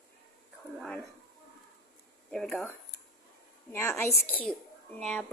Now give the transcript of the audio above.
Come on. There we go. Now Ice Cube. Now.